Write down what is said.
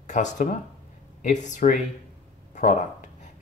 Customer, F3, product.